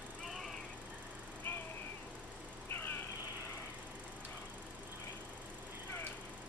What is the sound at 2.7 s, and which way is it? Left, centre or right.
Cat, left.